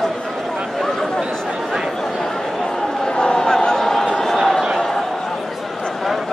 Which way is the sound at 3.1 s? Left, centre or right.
Left.